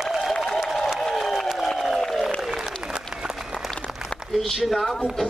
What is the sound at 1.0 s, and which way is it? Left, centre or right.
Applause, centre.